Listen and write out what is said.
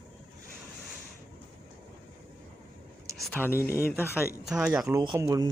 สถานีนี้ถ้าอยากรู้ข้อมูล